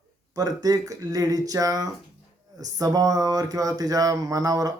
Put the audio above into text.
प्रत्येक लेडीजच्या स्वभावावर किंवा तिच्या मनावर.